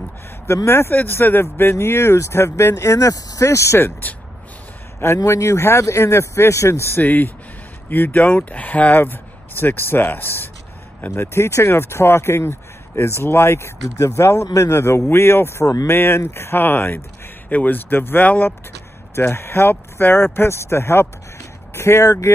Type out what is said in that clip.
The methods that have been used have been inefficient. And when you have inefficiency, you don't have success. And the teaching of talking is like the development of the wheel for mankind. It was developed to help therapists, to help caregivers.